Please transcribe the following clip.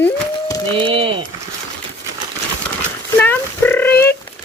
นี่ น้ำพริก